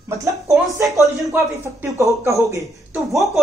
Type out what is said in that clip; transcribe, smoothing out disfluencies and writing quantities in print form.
मतलब कौन से कोलिजन को आप इफेक्टिव कहोगे, तो वो।